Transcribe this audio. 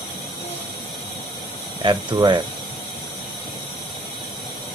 Earth wire.